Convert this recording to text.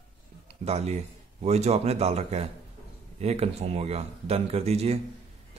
डालिए, वही जो आपने डाल रखा है। ये कंफर्म हो गया, डन कर दीजिए।